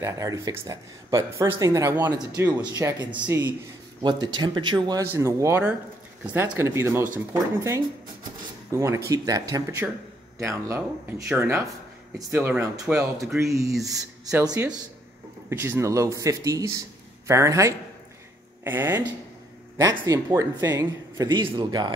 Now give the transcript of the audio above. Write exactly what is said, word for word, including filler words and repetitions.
That I already fixed that. But first thing that I wanted to do was check and see what the temperature was in the water, 'cause that's gonna be the most important thing. We wanna keep that temperature down low, and sure enough, it's still around twelve degrees Celsius, which is in the low fifties Fahrenheit. And that's the important thing for these little guys.